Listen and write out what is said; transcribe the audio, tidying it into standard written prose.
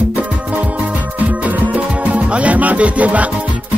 Ɔlɛ ma bete ba.